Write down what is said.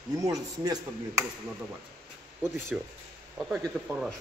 Не может с места, блин, просто надавать. Вот и все. А так это параша.